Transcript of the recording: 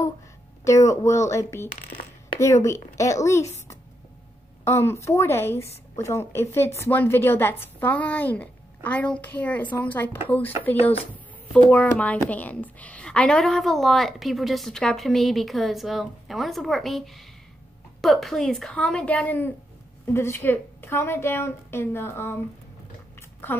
There will be at least 4 days with, if it's one video, that's fine. I don't care as long as I post videos for my fans. I know I don't have a lot. People just subscribe to me because, well, they want to support me. But please comment down in the description, comment down in the comment.